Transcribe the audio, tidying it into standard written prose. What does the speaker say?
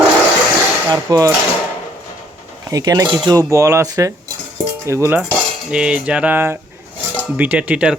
তারপর এখানে কিছু বল আছে, এগুলা এই যারা বিটার টিটার।